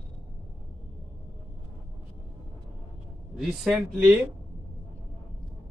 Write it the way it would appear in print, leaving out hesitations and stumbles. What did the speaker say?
Recently.